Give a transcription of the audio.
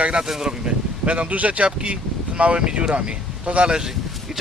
Jak na ten zrobimy. Będą duże ciapki z małymi dziurami. To zależy. I